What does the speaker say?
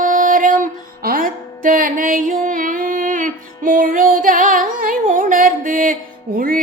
அத்தனையும் முழுதாய் உணர்ந்து.